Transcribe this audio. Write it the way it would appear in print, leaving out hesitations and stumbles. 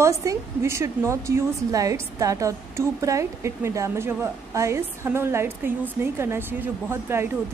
First thing, we should not use lights that are too bright, it may damage our eyes. हमें उन lights का use नहीं करना चाहिए जो बहुत ब्राइट होती।